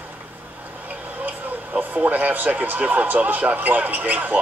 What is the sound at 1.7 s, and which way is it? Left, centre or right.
Speech, right.